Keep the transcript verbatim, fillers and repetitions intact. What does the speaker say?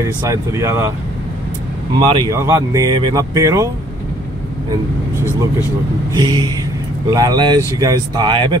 Side to the other. Mari, ова не е бе на перо. And she's looking, she's like, Лале, she goes, тај бе.